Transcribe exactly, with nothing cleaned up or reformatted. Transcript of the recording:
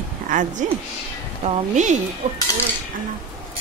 ଆଜି ଟମି।